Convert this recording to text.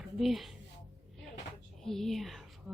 Фарби є.